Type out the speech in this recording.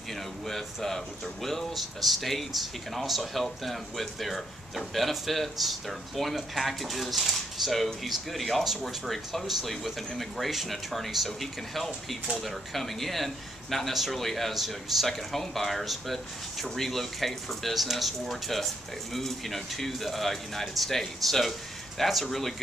with their wills, estates. He can also help them with their benefits, their employment packages. So he's good. He also works very closely with an immigration attorney, so he can help people that are coming in, not necessarily as second home buyers, but to relocate for business or to move to the United States. So that's a really good.